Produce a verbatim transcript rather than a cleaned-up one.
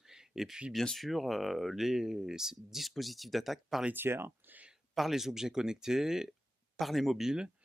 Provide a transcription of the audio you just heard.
Et puis bien sûr, euh, les dispositifs d'attaque par les tiers, par les objets connectés, par les mobiles.